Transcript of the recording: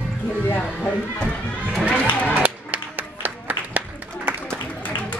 Yeah, right.